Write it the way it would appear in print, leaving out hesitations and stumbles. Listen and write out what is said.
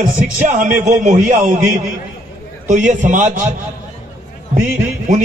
शिक्षा हमें वो मुहैया होगी तो ये समाज भी उन्हीं।